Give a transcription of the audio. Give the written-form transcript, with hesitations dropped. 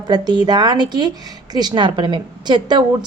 ప్రతిదానికి కృష్ణార్పణమే. చెత్త.